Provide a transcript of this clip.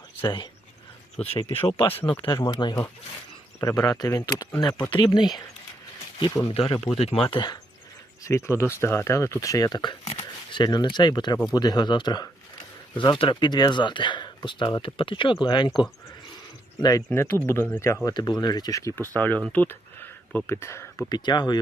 Цей. Тут ще й пішов пасинок, теж можна його прибрати, він тут не потрібний. І помідори будуть мати світло достигати. Але тут ще я так сильно не цей, бо треба буде його завтра підв'язати. Поставити патичок легенько. Навіть не тут буду натягувати, бо вони вже тяжкі, поставлю вон тут, попідтягую.